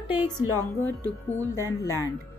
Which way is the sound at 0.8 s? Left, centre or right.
Centre.